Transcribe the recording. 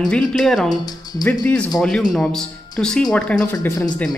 And we'll play around with these volume knobs to see what kind of a difference they make.